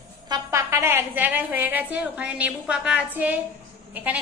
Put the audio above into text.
সব পাকাটা এক জায়গায় হয়ে গেছে। ওখানে নেবু পাকা আছে, এখানে।